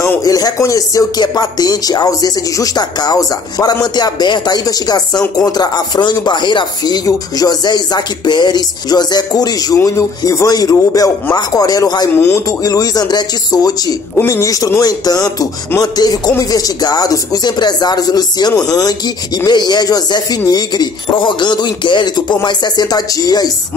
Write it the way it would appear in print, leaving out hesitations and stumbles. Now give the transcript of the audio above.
Ele reconheceu que é patente a ausência de justa causa para manter aberta a investigação contra Afrânio Barreira Filho, José Isaac Pérez, José Cury Júnior, Ivan Irubel, Marco Aurélio Raimundo e Luiz André Tissotti. O ministro, no entanto, manteve como investigados os empresários Luciano Hang e Meyer José Nigri, prorrogando o inquérito por mais 60 dias.